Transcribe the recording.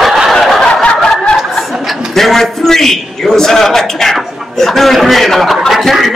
There were three. It was I can't, there were three of them. I can't remember.